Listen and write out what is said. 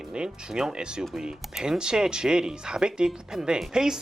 있는 중형 SUV 벤츠의 GLE 400D 쿠페인데, 페이스